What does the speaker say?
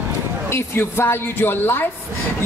If you valued your life,